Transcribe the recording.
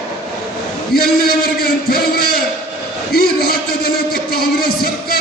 ಎಲ್ಲಿಯವರೆಗೆ ಅಂತ ಹೇಳಿದ್ರೆ, ಈ ರಾಜ್ಯದಲ್ಲಿ ಕಾಂಗ್ರೆಸ್ ಸರ್ಕಾರ.